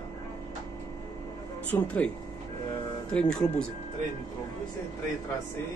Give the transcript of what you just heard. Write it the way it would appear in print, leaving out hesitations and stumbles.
Sunt trei. Trei microbuze. Trei microbuze, trei trasee.